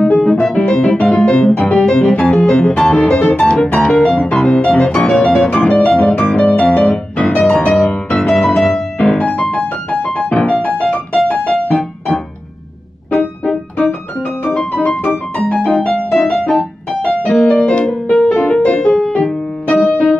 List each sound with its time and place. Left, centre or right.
0.0 s music: centre
1.5 s music: left
2.4 s piano: centre
2.9 s music: centre
3.6 s piano: centre
5.9 s music: centre
13.2 s music: centre
14.4 s music: centre
16.1 s music: centre
19.7 s music: left